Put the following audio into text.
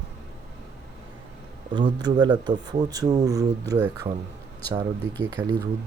রৌদ্রবেলা তো প্রচুর রৌদ্র এখন, চারদিকে খালি রৌদ্র।